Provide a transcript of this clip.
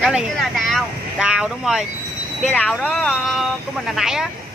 Đó là gì? Là đào. Đào đúng rồi. Bia đào đó của mình là nãy á.